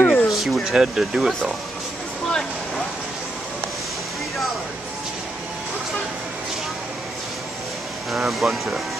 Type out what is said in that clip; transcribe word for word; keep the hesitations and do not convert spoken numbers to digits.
You need a huge head to do it though. A bunch of.